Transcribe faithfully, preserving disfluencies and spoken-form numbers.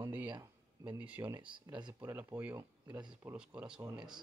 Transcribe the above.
Buen día, bendiciones. Gracias por el apoyo, gracias por los corazones.